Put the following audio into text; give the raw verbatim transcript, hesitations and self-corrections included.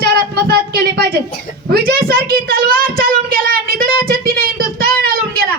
विचार आत्मसात केले पाहिजे. विजय सारखी तलवार चालून गेला, निधड्या छातीने हिंदुस्थान हलवून गेला.